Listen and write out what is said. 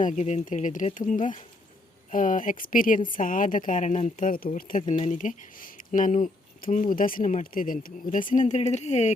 ಆಗಿದೆ ಅಂತ ಹೇಳಿದರೆ ತುಂಬ ಎಕ್ಸ್ಪೀರಿಯನ್ಸ್ ಆದ ಕಾರಣ ಅಂತ ತೋರ್ತದೆ ನನಗೆ. ನಾನು ತುಂಬ ಉದಾಸೀನ ಮಾಡ್ತಾಯಿದ್ದೇನೆ. ಉದಾಸೀನ ಅಂತ ಹೇಳಿದರೆ.